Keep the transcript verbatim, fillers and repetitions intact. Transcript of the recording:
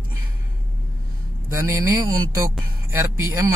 Dan ini untuk R P M.